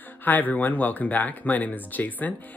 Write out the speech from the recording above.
Hi everyone, welcome back. My name is Jason,